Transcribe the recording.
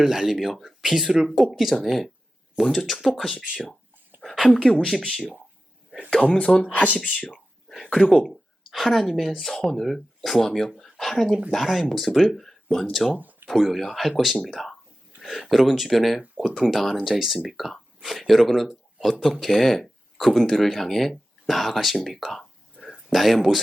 날리며 비수를 꽂기 전에 먼저 축복하십시오. 함께 우십시오. 겸손하십시오. 그리고 하나님의 선을 구하며 하나님 나라의 모습을 먼저 보여야 할 것입니다. 여러분 주변에 고통당하는 자 있습니까? 여러분은 어떻게 그분들을 향해 나아가십니까? 나의 모습.